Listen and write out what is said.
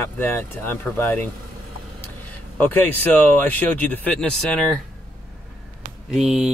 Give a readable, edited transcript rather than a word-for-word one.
That I'm providing. Okay, so I showed you the fitness center, the